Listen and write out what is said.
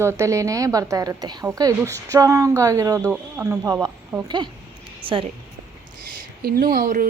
ಜೊತೆಲೇ ಬರ್ತಾ ಇರುತ್ತೆ. ಓಕೆ, ಇದು ಸ್ಟ್ರಾಂಗ್ ಆಗಿರೋದು ಅನುಭವ. ಓಕೆ, ಸರಿ. ಇನ್ನೂ ಅವರು.